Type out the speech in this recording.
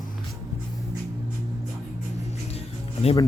อันนี้เป็น